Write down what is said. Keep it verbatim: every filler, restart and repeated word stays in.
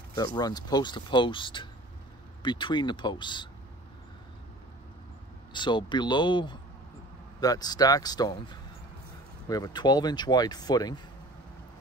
That runs post to post between the posts. So below that stack stone, we have a twelve inch wide footing.